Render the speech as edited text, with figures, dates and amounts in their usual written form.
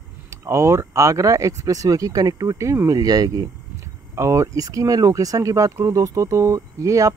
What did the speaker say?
और आगरा एक्सप्रेसवे की कनेक्टिविटी मिल जाएगी। और इसकी मैं लोकेशन की बात करूं दोस्तों तो ये आप